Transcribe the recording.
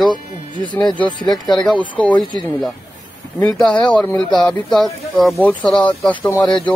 जिसने जो सिलेक्ट करेगा उसको वही चीज मिलता है और मिलता है। अभी तक बहुत सारा कस्टमर है जो।